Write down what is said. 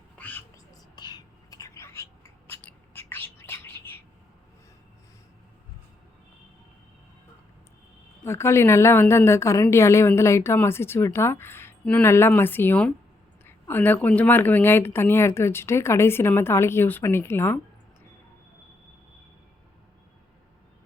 தக்காளி நல்லா வந்து அந்த கரண்டியாலே வந்து லைட்டாக மசிச்சு விட்டால் இன்னும் நல்லா மசியும். அந்த கொஞ்சமாக இருக்க வெங்காயத்தை தனியாக எடுத்து வச்சுட்டு கடைசி நம்ம தாளிக்க யூஸ் பண்ணிக்கலாம்.